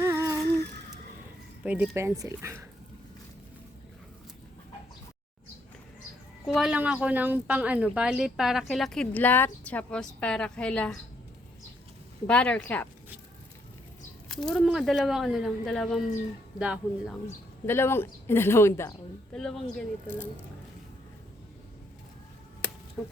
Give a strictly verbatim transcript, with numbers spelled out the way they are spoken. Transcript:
Pwede pa yan sila. Kuha lang ako ng pang ano, bali para kila Kidlat, tapos para kila Buttercup. Siguro mga dalawang ano lang, dalawang dahon lang. Dalawang, eh, dalawang dahon. Dalawang ganito lang.